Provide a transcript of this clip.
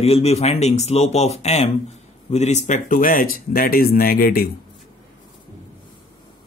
You will be finding slope of M with respect to h, that is negative.